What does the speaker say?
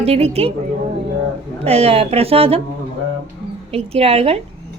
தேவிக்கு பிரசாதம் வைக்கிறார்கள்.